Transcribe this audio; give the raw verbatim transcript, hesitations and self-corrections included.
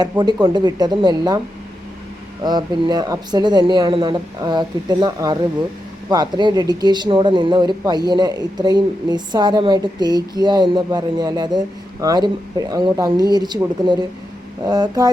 എയർപോർട്ടിൽ കൊണ്ട് വിട്ടതും എല്ലാം പിന്നെ അഫ്സൽ തന്നെയാണെന്നാണ് കിട്ടുന്ന അറിവ്. അപ്പോൾ അത്രയും ഡെഡിക്കേഷനോടെ നിന്ന ഒരു പയ്യനെ ഇത്രയും നിസ്സാരമായിട്ട് തേക്കുക എന്ന് പറഞ്ഞാൽ അത് ആരും അങ്ങോട്ട് അംഗീകരിച്ച് കൊടുക്കുന്നൊരു കാര്യം.